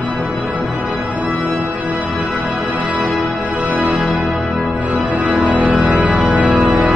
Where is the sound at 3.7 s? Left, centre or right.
Right.